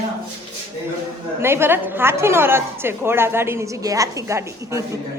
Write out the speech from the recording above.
નહીં ભરત, હાથીનો રથ છે. ઘોડા ગાડીની જગ્યાએ હાથી ગાડી.